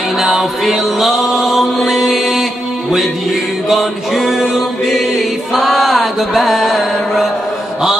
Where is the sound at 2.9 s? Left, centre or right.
Centre.